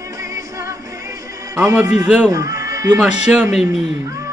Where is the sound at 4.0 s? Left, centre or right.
Right.